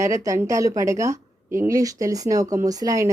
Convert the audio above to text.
తంటాలు పడగా ఇంగ్లీష్ తెలిసిన ఒక ముసలాయన.